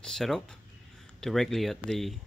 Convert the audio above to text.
Set up directly at the